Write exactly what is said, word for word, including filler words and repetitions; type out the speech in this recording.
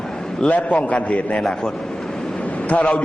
และป้องกันเหตุในอนาคต ถ้าเรา